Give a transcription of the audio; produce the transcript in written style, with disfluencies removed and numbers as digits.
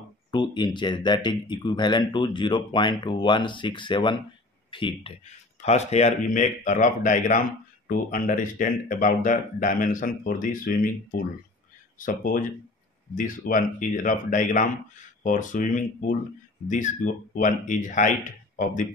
2 inches, that is equivalent to 0.167 feet. First here we make a rough diagram to understand about the dimension for the swimming pool. Suppose this one is rough diagram for swimming pool. This one is height of the